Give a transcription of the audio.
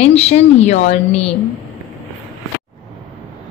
Mention your name.